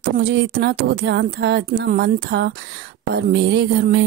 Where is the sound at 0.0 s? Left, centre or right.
Right.